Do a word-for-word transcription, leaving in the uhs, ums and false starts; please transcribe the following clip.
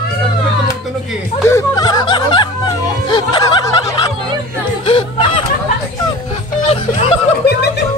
Tumutunog eh.